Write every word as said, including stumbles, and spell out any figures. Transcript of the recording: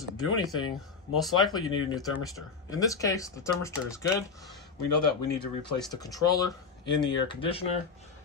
Do anything, most likely you need a new thermistor. In this case, the thermistor is good. We know that we need to replace the controller in the air conditioner.